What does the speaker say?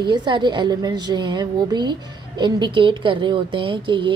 ये सारे एलिमेंट्स जो हैं वो भी इंडिकेट कर रहे होते हैं कि ये।